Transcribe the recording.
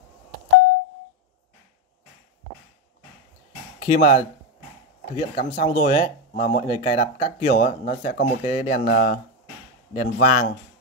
Khi mà thực hiện cắm xong rồi ấy, mà mọi người cài đặt các kiểu ấy, nó sẽ có một cái đèn vàng.